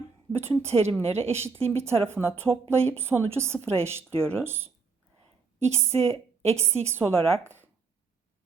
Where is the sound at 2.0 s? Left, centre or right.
Right.